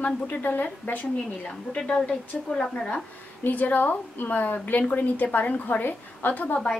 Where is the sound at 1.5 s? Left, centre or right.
Left.